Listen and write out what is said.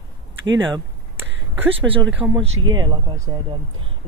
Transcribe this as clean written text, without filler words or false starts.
You know, Christmas only comes once a year, like I said.